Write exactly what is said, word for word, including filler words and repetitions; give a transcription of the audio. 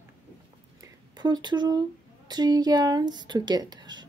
Pull through three yarns together.